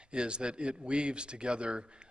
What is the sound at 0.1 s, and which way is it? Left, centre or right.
A man's voice, right.